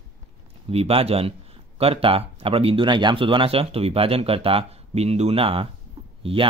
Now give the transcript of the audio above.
વિભાજન કરતા આપણે બિંદુના યામ શોધવાના છે, તો વિભાજન કરતા બિંદુના યામ.